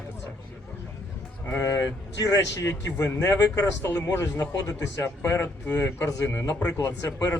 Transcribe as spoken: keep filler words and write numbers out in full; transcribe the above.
Е, Ті речі, які ви не використали, можуть знаходитися перед е, корзиною. Наприклад, це перед.